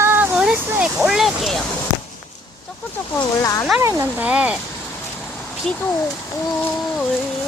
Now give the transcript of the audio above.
했으니까 올릴게요. 조금 원래 안 하려 했는데 비도 오고.